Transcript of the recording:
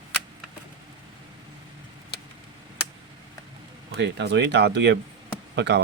Okay ဒါဆိုရင်ဒါသူ့ရဲ့ဘက်က